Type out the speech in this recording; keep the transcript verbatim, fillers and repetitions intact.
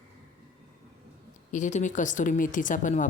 इथे तुम्ही कस्तुरी मेथीचा पण वापर.